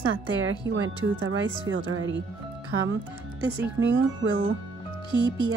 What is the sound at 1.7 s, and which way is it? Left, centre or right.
Speech, right.